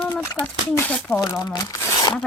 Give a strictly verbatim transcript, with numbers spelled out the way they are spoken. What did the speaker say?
No na przykład Pinkie Polo, no. Na